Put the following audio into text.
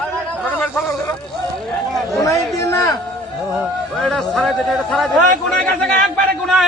কোনায় দিন না। কোনায় গেছে একবারে কোনায়।